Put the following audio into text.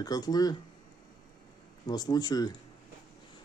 Котлы на случай